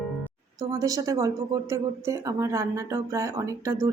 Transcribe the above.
তোমাদের সাথে গল্প করতে করতে আমার রান্নাটাও প্রায় অনেকটা দূর।